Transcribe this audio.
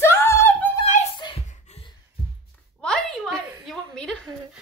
Why do you want me to?